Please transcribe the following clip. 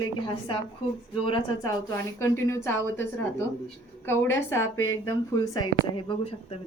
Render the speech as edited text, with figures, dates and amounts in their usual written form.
की हा साप खूप जोराचा चावतो आणि कंटिन्यू चावतच राहतो. कवड्या साप आहे, एकदम फुल साईजचा आहे, बघू शकता.